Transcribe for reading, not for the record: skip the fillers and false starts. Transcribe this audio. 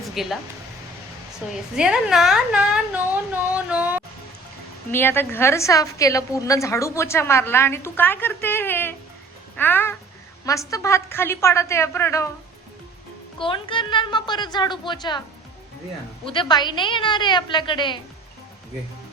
गेला. So yes, ना ना, no no no. मी आता घर साफ केलं पूर्ण, झाडू पोछा मारला आणि तू काय करते हे? आ मस्त भात खाली पाडत आहे प्रणव. कोण करणार मग परत झाडू पोछा? उद्या बाई नाही येणार आहे आपल्याकडे. घे.